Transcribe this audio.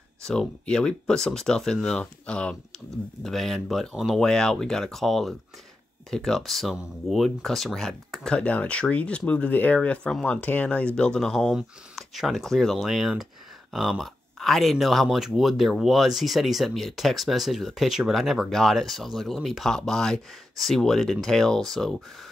So yeah, we put some stuff in the van, but on the way out, we got a call to pick up some wood. Customer had cut down a tree. He just moved to the area from Montana. He's building a home. He's trying to clear the land. I didn't know how much wood there was. He said he sent me a text message with a picture, but I never got it. So I was like, let me pop by, see what it entails. So